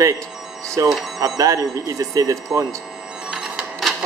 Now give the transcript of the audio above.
So after that, it will be easy to save the sponge.